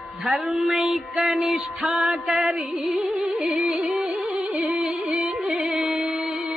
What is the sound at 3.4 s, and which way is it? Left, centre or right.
Music, centre.